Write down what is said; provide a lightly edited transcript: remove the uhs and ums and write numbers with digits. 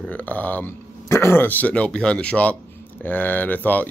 Sitting out behind the shop, and I thought,